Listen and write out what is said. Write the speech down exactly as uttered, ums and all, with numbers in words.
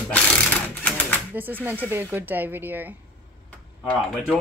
This is meant to be a good day video. Alright, we're doing.